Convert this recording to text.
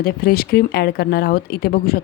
Fresh cream add करणार आहोत. इथे बघू शकता.